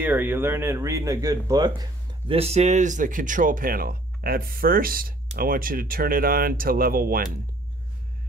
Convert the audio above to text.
Or you're learning, reading a good book. This is the control panel. At first, I want you to turn it on to level 1.